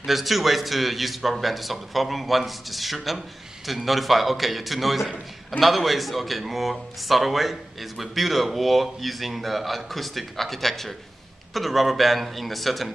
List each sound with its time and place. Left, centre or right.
0.0 s speech: centre